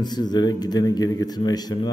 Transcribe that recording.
Sizlere gideni geri getirme işlemini